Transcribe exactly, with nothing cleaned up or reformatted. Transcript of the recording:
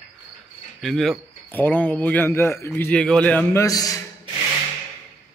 Endi qorong'i bo'lganda videoga olyapmiz.